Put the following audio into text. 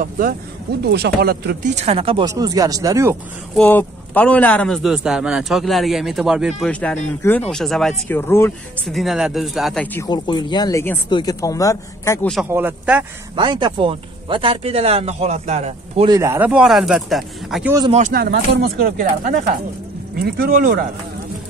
Xuddi o'sha holat turibdi, hech qanaqa boshqa o'zgarishlar yo'q. Xo'p, parollarimiz do'stlar, mana choklariga ham e'tibor berib qo'yishlari mumkin. O'sha заводской rul, сиденья larda do'stlar atak чехол qo'yilgan, lekin стойка tomlar как o'sha holatda, magnitofon va torpedalarning holatlari, polilari bor albatta. Aka, o'zi mashinani motor коробка lari qanaqa? Meni ko'rib olaveradi.